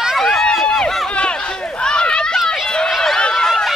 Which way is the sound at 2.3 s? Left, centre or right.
Centre.